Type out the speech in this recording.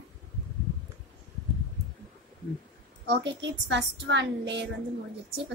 Okay kids, first one layer வந்து முடிஞ்சிருச்சு. இப்போ